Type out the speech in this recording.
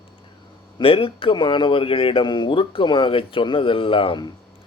நெருக்கமானவர்களிடம் உருக்கமாகச் சொன்னதெல்லாம்.